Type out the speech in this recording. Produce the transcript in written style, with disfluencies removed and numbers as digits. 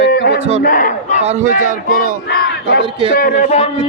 একটি বছর পার হয়ে যাওয়ার পরও তাদেরকে এখনও স্বীকৃতি।